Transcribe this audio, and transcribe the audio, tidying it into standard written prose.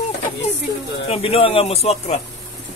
Ang binuang nga muswakra.